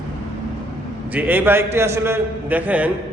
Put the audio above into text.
যে এই বাইকটি আসলে দেখেন।